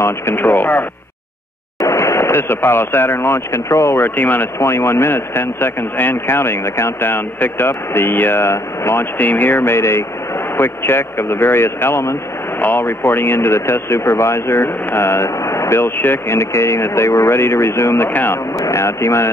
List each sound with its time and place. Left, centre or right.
0.0 s speech: left
1.8 s speech: left
4.2 s speech: left
4.6 s speech: left
9.2 s speech: left
12.5 s speech: left
18.1 s speech: left
18.6 s speech: left